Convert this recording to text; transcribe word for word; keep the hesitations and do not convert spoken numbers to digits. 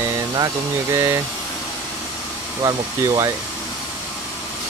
Nó cũng như cái van một chiều vậy.